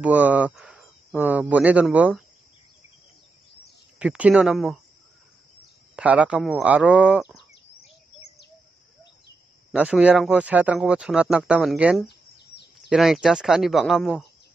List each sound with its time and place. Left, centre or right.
0.0 s speech: centre
4.0 s speech: centre
5.9 s speech: centre
9.7 s speech: centre
12.1 s bird vocalization: left
12.9 s speech: centre